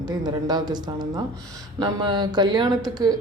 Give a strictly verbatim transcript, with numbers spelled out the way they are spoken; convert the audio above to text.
இந்த ரெண்டாவது ஸ்தானம் தான். நம்ம கல்யாணத்துக்கு.